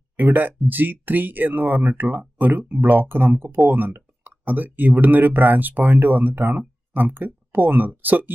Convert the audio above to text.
ഇവിടെ G3 എന്ന് പറഞ്ഞിട്ടുള്ള ഒരു ബ്ലോക്ക് നമുക്ക് പോകുന്നുണ്ട്. അത് ഇവിടുന്ന് ഒരു ബ്രാഞ്ച് പോയിന്റ് വന്നിട്ടാണ് നമുക്ക് പോകുന്നത്. സോ